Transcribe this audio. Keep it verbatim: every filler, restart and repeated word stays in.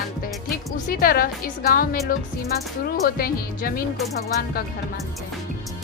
मानते हैं। ठीक उसी तरह इस गांव में लोग सीमा शुरू होते ही जमीन को भगवान का घर मानते हैं।